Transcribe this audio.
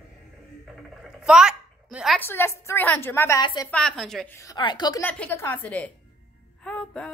Five. Actually, that's 300. My bad. I said 500. All right, Coconut, pick a continent. How about